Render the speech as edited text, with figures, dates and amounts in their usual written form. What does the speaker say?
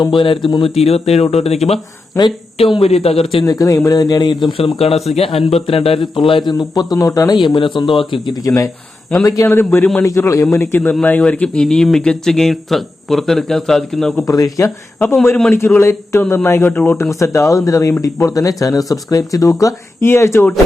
9,327 വോട്ടോട്ട് നിൽക്കുമ്പോൾ ഏറ്റവും വലിയ തകർച്ചയിൽ നിൽക്കുന്ന യമുന തന്നെയാണ് ഈ നിമിഷം നമുക്ക് കാണാൻ സാധിക്കുക. 52,931 വോട്ടാണ് യമുന സ്വന്തമാക്കിയിരിക്കുന്നത്. എന്തൊക്കെയാണെങ്കിലും വരും മണിക്കൂറുകൾ യമുനയ്ക്ക് നിർണായകമായിരിക്കും. ഇനിയും മികച്ച ഗെയിം പുറത്തെടുക്കാൻ സാധിക്കുന്ന നമുക്ക് പ്രതീക്ഷിക്കാം. അപ്പം വരും മണിക്കൂറുകൾ ഏറ്റവും നിർണായകമായിട്ടുള്ള വോട്ടിംഗ് റിസൾട്ട് ആകുന്നതിന് അറിയാൻ വേണ്ടി ഇപ്പോൾ തന്നെ ചാനൽ സബ്സ്ക്രൈബ് ചെയ്ത് നോക്കുക. ഈ ആഴ്ച വോട്ടിംഗ്.